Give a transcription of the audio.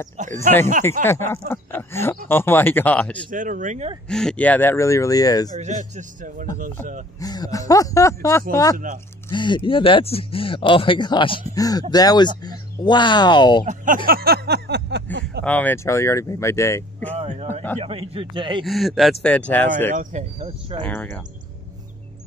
Oh my gosh. Is that a ringer? Yeah, that really, really is. Or is that just one of those, it's close enough? Yeah, that's, oh my gosh. That was, wow. Oh man, Charlie, you already made my day. All right, all right. You made your day. That's fantastic. All right, okay, let's try it. There we go.